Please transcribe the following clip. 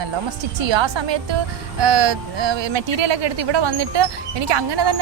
അമ്മ സ്റ്റിച്ച് ചെയ്യും. ആ സമയത്ത് മെറ്റീരിയലൊക്കെ എടുത്ത് ഇവിടെ വന്നിട്ട് എനിക്ക് അങ്ങനെ തന്നെ.